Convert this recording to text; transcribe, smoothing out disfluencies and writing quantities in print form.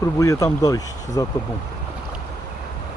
Próbuję tam dojść za tobą.